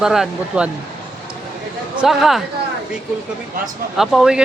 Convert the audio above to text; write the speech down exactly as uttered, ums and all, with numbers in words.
Baran, Butuan. Saan ka? Bicol kami. Ah, pauwi kayo.